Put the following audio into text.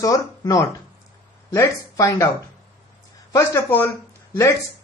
Or not. Let's find out. First of all, let's